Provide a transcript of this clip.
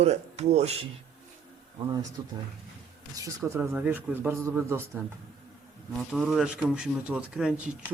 Półosi. Ona jest tutaj. Jest wszystko teraz na wierzchu, jest bardzo dobry dostęp. No tą rureczkę musimy tu odkręcić.